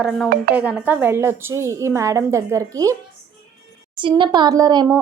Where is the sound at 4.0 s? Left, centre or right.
Centre.